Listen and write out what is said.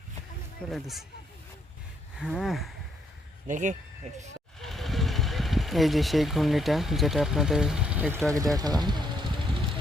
ফেলে দিছি। হ্যাঁ। দেখি। এই যে সেই ঘূর্ণিটা যেটা আপনাদের একটু আগে দেখালাম।